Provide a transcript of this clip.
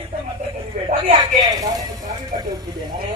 ಅಂತ ಮಾತ್ರ ಕರಿಬೇಡ. ಅದು ಯಾಕೆ? ನಾನೇನು ಕಾವಿ ಬಟ್ಟೆ ಉಟ್ಟಿದ್ದೇನೆ?